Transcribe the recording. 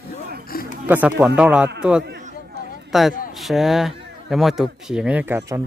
Koj xav pom nrau los tuaj taij seb yog muaj tus phim yeej kam tso.